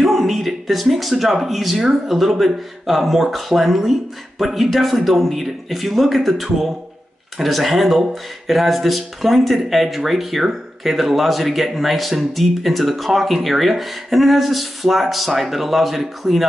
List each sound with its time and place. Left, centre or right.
0.0 s speech: centre